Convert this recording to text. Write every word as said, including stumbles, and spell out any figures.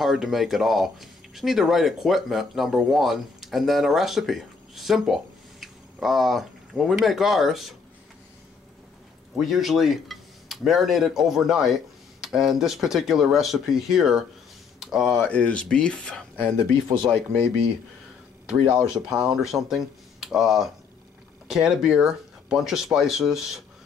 Hard to make at all. You just need the right equipment, number one, and then a recipe. Simple. Uh, when we make ours, we usually marinate it overnight, and this particular recipe here uh, is beef, and the beef was like maybe three dollars a pound or something. Uh, can of beer, bunch of spices.